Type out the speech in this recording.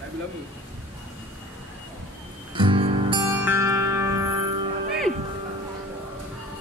(no speech)